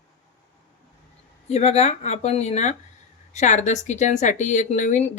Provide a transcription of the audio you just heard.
हे बघा, आपण हे ना शारदास किचनसाठी एक नवीन.